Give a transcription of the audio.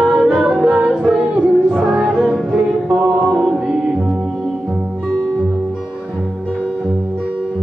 Love lies waiting silently for me.